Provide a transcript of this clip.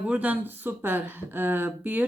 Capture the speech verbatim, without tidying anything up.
Buradan süper e, bir.